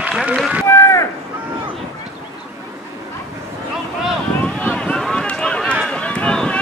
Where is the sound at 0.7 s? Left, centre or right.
Left.